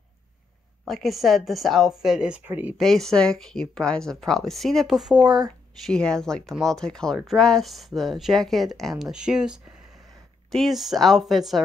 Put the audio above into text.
Like I said, this outfit is pretty basic. You guys have probably seen it before. She has like the multicolored dress, the jacket, and the shoes. These outfits are